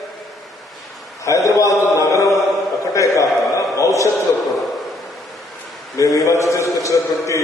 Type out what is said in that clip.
హైదరాబాద్ నగరం ఒకటే కాకుండా భవిష్యత్తులో కూడా మేము ఈ మధ్య తీసుకొచ్చినటువంటి.